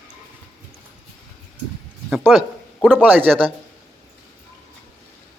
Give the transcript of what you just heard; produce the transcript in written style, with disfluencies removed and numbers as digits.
पळ, कुठं पळायचे आता?